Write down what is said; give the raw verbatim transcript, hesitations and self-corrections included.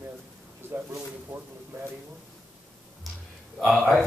Is that really important with Matt Elam? Uh, I